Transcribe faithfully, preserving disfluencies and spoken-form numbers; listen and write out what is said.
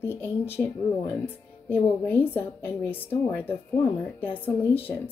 the ancient ruins. They will raise up and restore the former desolations.